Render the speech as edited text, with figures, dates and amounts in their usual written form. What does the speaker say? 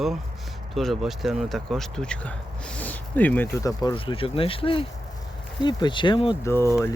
Тоже, бачите, воно така штучка. Ну і ми тут пару штучок знайшли і печемо далі.